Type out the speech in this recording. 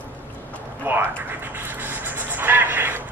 1.